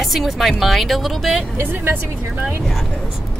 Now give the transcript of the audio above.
Messing with my mind a little bit. Isn't it messing with your mind? Yeah, it is.